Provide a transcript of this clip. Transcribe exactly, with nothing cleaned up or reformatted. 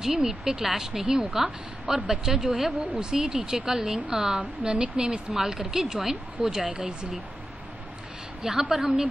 जी meet पे clash नहीं होगा और बच्चा जो है वो उसी टीचर का link nick name इस्तेमाल करके ज्वाइन हो जाएगा इजीली। यहाँ पर हमने।